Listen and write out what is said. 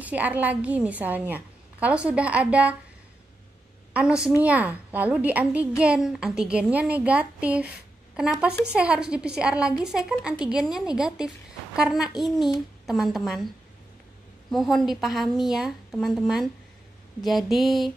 PCR lagi misalnya. Kalau sudah ada anosmia, lalu di antigen, antigennya negatif. Kenapa sih saya harus di PCR lagi? Saya kan antigennya negatif. Karena ini, teman-teman. Mohon dipahami ya, teman-teman. Jadi